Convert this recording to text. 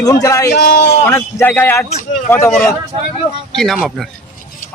বীরভূম জেলায় অনেক জায়গায় আজ পথ অবরোধ। কি নাম আপনার?